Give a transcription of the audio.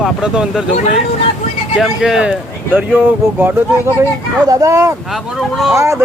આપણે તો અંદર જવું નહીં, કેમ કે દરિયો બહુ ગોડો થયો છે ભાઈ. ઓ દાદા. હા, બોલો બોલો. આ.